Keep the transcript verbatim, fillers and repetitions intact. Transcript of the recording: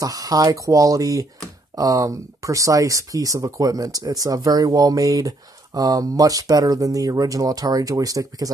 A high quality, um, precise piece of equipment. It's a very well made, um, much better than the original Atari joystick, because